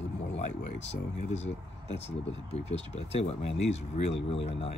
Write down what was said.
More lightweight. So yeah, that's a little bit of brief history. But I tell you what, man, these really, really are nice.